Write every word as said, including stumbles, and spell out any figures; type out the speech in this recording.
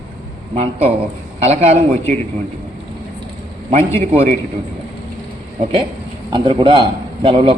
మనతో కలకాలం వచ్చేటటువంటి వాడు, మంచిని కోరేటటువంటి వాడు. ఓకే, అందరూ కూడా సెలవులో.